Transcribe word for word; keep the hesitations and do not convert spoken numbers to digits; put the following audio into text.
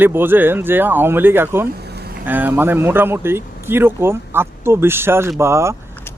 বোঝেন যে আওয়ামী লীগ এখন মানে মোটামুটি কীরকম আত্মবিশ্বাস বা।